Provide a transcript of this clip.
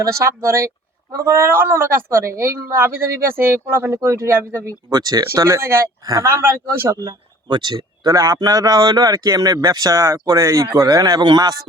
সাপ ধরে, মনে করেন অন্য অন্য কাজ করে, এই আবি যাবি বেচে, পোলাপানি করি টুরি আবি যাবি। বুঝছি। তাহলে হ্যাঁ। আমরা আর কি ওইসব না। বুঝছি। তাহলে আপনারা হইলো আর কি এমনি ব্যবসা করে ই করেন এবং মাছ।